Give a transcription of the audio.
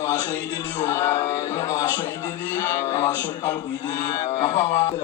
Aṣọ yín délé o, Ọlọ́run aṣọ yín délé, àwọn aṣọ kálukú yín délé. Bàbá wa.